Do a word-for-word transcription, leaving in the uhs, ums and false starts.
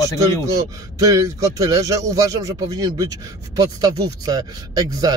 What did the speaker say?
Tego nie Tylko, tylko tyle, że uważam, że powinien być w podstawówce egzamin.